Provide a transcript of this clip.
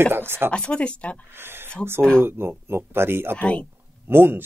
たくさん。あ、そうでした。そういうの乗ったり、あと、もんじ。